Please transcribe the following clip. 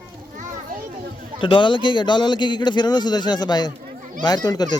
तो डॉलवाला केक इकडे फिरव ना सुदर्शन, असं बाहेर बाहेर तोंड करते.